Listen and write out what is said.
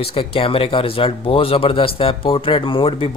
इसका कैमरे का रिजल्ट बहुत ज़बरदस्त है, पोर्ट्रेट मोड भी।